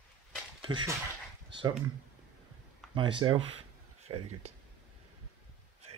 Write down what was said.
Push it. Something. Myself. Very good.